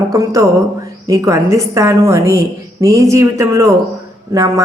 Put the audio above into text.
నమ్మకంతో నీకు అందిస్తాను అని, నీ జీవితంలో నా.